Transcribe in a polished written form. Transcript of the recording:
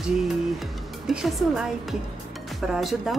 De deixar seu like para ajudar.